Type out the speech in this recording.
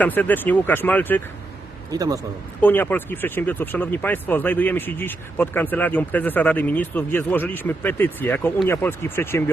Witam serdecznie, Łukasz Malczyk. I Tomasz Mazur. Unia Polskich Przedsiębiorców. Szanowni Państwo, znajdujemy się dziś pod kancelarią Prezesa Rady Ministrów, gdzie złożyliśmy petycję jako Unia Polskich Przedsiębiorców.